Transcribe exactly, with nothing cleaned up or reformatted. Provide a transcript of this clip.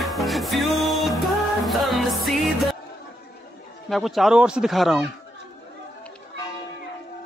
मैं आपको चारों ओर से दिखा रहा हूँ।